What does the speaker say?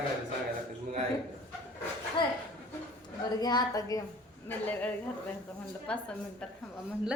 सांगायला लागतं मग आहे. होय. बरं घ्या आता गेम. मी लय वेळ घातला होता, म्हणलं 5-6 मिनिटं थांबा म्हणलं.